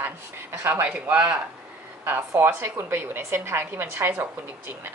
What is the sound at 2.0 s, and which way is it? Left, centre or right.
A woman's voice, right.